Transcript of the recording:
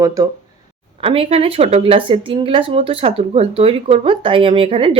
মতো। আমি এখানে ছোট গ্লাসে 3 গ্লাস মতো ছাতুর ঘোল তৈরি করব, তাই আমি এখানে।